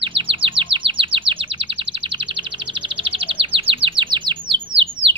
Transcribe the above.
(no speech)